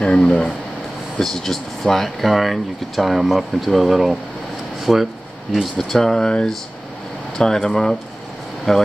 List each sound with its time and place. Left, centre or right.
0.0 s speech: left
1.2 s speech: centre
7.3 s speech: centre